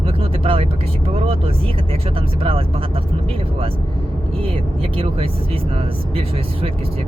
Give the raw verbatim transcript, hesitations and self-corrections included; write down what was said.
Вмикнути правий показчик повороту, з'їхати, якщо там зібралось багато автомобілів у вас, і які рухаються, звісно, з більшою швидкістю.